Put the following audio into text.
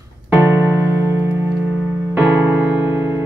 (no speech)